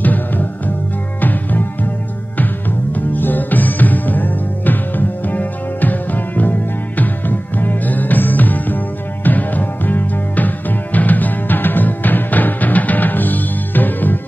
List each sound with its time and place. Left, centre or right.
0.0 s music: left
2.9 s music: left